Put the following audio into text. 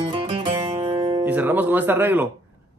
Y cerramos con este arreglo.